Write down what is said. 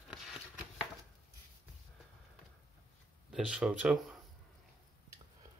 This photo.